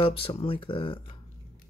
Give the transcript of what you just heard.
Something like that.